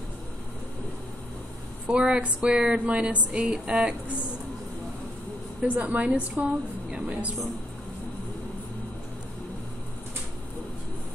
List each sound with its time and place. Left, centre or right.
1.9 s speech: centre
5.6 s a woman's voice: right